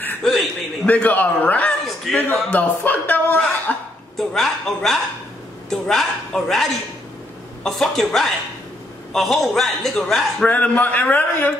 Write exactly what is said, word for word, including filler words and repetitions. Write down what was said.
Wait, wait, wait, wait. Nigga, a rat? Nigga, the fuck that was? The rat, a rat, the rat, a ratty, a fucking rat, a whole rat, nigga rat. Ran in my, and ran in your